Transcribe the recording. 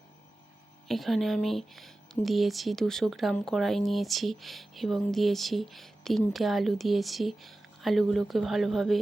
এখানে আমি দিয়েছি 200 গ্রাম কড়াই নিয়েছি এবং দিয়েছি 3টে আলু দিয়েছি। আলুগুলোকে ভালোভাবে।